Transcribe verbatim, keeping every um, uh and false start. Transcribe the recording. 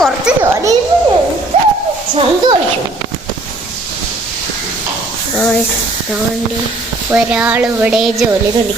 കുറച്ച് ജോലി ചെയ്ത് സന്തോഷം. ഒരാളിവിടെ ജോലി.